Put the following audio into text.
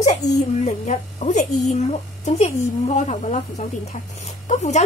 似係2501，好似係25，總之係25開頭㗎啦，扶手電梯。咁扶手。